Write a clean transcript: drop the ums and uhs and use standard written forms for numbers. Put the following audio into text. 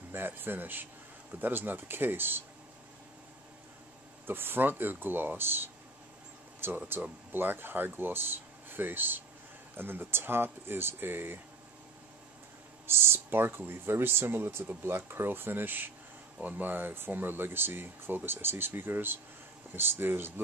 Matte finish, but that is not the case. The front is gloss. It's a black high gloss face, and then the top is a sparkly, very similar to the black pearl finish on my former Legacy Focus SE speakers. There's